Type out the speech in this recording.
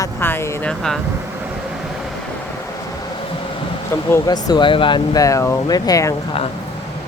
ไทยนะคะ ชมพูก็สวยหวานแหววไม่แพงค่ะ